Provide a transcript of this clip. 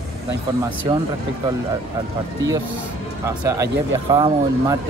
La información respecto al partido, o sea, ayer viajábamos el martes.